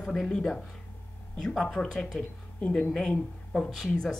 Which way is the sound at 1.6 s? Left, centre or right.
Centre.